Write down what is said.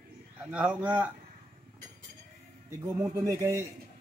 Ang aho nga tigumong tumi kay.